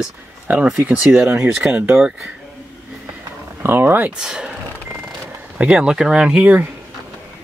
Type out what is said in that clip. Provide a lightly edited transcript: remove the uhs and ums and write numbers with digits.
I don't know if you can see that on here, it's kind of dark. All right. Again, looking around here.